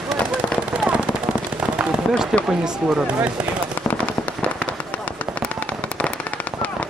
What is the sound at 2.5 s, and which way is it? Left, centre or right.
Speech, right.